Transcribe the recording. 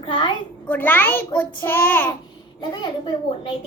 กดไลค์กดแชร์ แล้วก็อย่าลืมไปโหวตใน